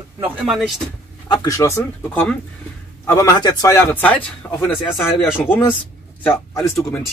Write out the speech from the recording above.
Noch immer nicht abgeschlossen bekommen. Aber man hat ja 2 Jahre Zeit, auch wenn das erste halbe Jahr schon rum ist. Ist ja alles dokumentiert.